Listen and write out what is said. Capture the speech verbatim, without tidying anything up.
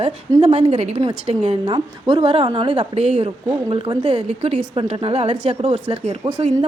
இந்த மாதிரி நீங்கள் ரெடி பண்ணி வச்சுட்டிங்கன்னா ஒரு வாரம் ஆனாலும் இது அப்படியே இருக்கும். உங்களுக்கு வந்து லிக்விட் யூஸ் பண்ணுறதுனால அலர்ஜியாக கூட ஒரு சிலருக்கு இருக்கும். ஸோ இந்த.